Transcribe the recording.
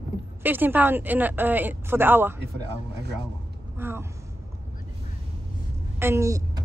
£15 for the hour? Yeah, for the hour, every hour. Wow. And